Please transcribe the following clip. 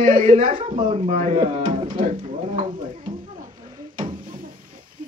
Ele acha bom demais. Ah, sai fora, rapaz.